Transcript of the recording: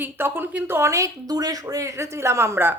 তখন কিন্তু অনেক দূরে সরে এসেছিলাম আমরা।